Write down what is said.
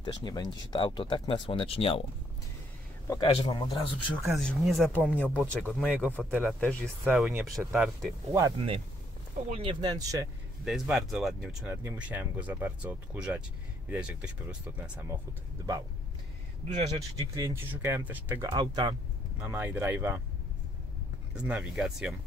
Też nie będzie się to auto tak nasłoneczniało. Pokażę Wam od razu przy okazji, żebym nie zapomniał, boczek od mojego fotela też jest cały nieprzetarty, ładny. Ogólnie wnętrze to jest bardzo ładnie utrzymane, nie musiałem go za bardzo odkurzać. Widać, że ktoś po prostu o ten samochód dbał. Duża rzecz, gdzie klienci szukają też tego auta, mamy iDrive'a z nawigacją.